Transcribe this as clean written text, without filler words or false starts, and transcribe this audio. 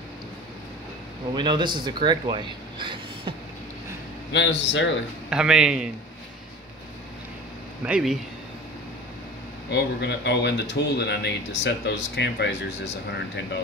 Well, we know this is the correct way. Not necessarily. I mean, maybe. Well, we're gonna. Oh, and the tool that I need to set those cam phasers is $110.